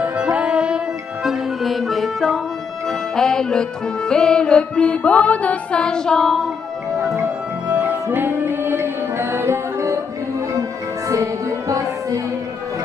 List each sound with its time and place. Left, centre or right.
0.0 s music: centre
8.1 s music: right
11.1 s music: right